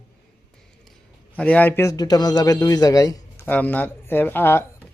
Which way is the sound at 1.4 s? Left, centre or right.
Left.